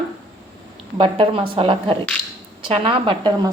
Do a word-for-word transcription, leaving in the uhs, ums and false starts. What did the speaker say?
Butter masala curry, chana butter masala.